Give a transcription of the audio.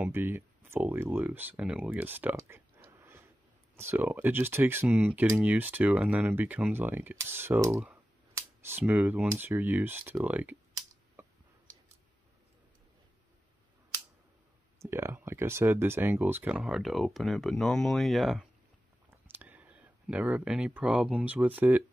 Be fully loose and it will get stuck. So it just takes some getting used to, and then it becomes like so smooth once you're used to, like, yeah, like I said, this angle is kind of hard to open it, but normally, yeah, never have any problems with it.